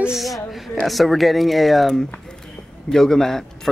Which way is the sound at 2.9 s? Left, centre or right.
Centre.